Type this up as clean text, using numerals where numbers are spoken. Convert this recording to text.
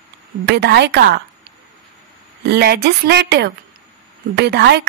विधायिका। लेजिस्लेटिव, विधायिका।